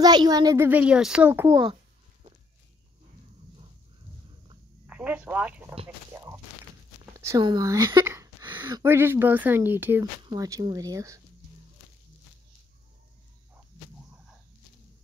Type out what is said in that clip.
That you ended the video. It's so cool. I'm just watching a video. So am I. We're just both on YouTube watching videos.